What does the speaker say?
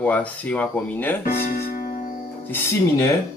Akò a se yon akò minè, se si minè.